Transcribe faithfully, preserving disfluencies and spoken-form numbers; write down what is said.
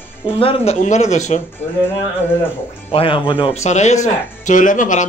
Onların da onlara da sor. Onlara anana sokayım. Ay aman o. Sana Söyleme. Söylemem.